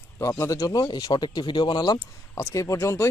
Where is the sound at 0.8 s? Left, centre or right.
Left.